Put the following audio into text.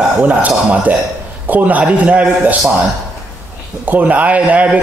We're not talking about that. Quoting the hadith in Arabic, that's fine. Quoting the ayah in Arabic,